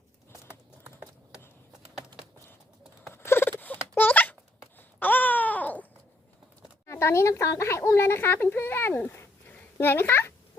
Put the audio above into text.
เหนื่อยไหมคะ ไปเลย ตอนนี้น้องสองก็ให้อุ้มแล้วนะคะเพื่อนๆ เหนื่อยไหมคะ?